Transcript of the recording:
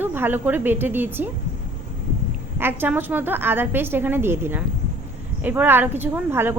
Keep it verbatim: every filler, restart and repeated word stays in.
ভালো করে বেটে দিয়েছি। এক চামচ মতো আদার পেস্ট এখানে দিয়ে দিলাম। এরপর আরও কিছুক্ষণ ভালো।